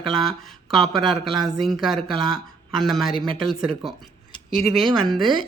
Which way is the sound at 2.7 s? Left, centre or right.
Centre.